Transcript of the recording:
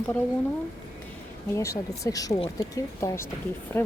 Поролоновим. А я йшла до цих шортиків, теж такий.